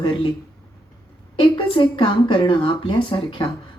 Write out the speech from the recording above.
बहरली. एकच एक काम करणं आपल्यासारख्या.